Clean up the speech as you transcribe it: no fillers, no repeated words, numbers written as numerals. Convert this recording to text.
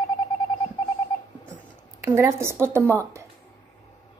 I'm gonna have to split them up.